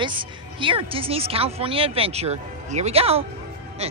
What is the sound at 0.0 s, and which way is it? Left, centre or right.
Speech, centre.